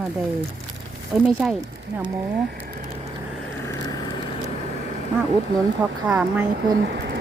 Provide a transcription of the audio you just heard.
ได้ เอ้ยไม่ใช่เนื้อหมู มาอุดหนุนพ่อค้าใหม่เพิ่น